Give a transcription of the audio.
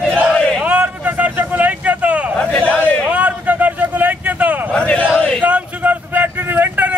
కార్మిక కర్షకుల ఐక్యత, కార్మిక కర్షకుల ఐక్యత. నిజాం షుగర్స్ ఫ్యాక్టరీని వెంటనే.